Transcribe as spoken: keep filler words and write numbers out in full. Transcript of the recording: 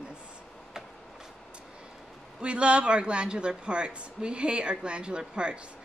We love our glandular parts. We hate our glandular parts.